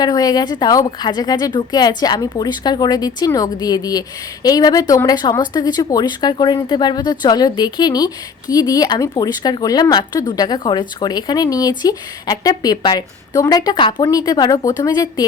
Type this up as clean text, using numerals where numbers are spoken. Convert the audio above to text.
হয়ে গেছে, তাও খাঁজে খাঁজে ঢুকে আছে, আমি পরিষ্কার করে দিচ্ছি নখ দিয়ে দিয়ে। এইভাবে তোমরা সমস্ত কিছু পরিষ্কার করে নিতে পারবে। তো চলো দেখে নিই কী দিয়ে আমি পরিষ্কার করলাম মাত্র 2 টাকা খরচ করে। এখানে নিয়েছি একটা পেপার, তোমরা একটা কাপড় নিতে পারো। প্রথমে যে